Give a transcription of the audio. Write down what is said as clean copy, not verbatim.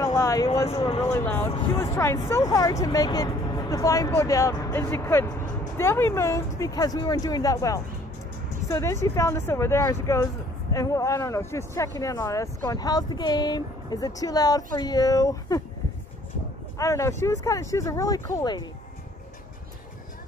Lie, it was really loud. She was trying so hard to make it the volume go down, and she couldn't. Then we moved because we weren't doing that well. So then she found us over there, and she goes, and well, I don't know, she was checking in on us, going, how's the game? Is it too loud for you? I don't know. She was a really cool lady.